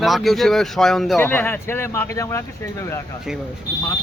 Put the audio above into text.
মাকেও সেভাবে শয়ন দেওয়া হয়। হ্যাঁ, ছেলে মাকে যেমন রাখে সেইভাবে রাখা। সেইভাবে। মা।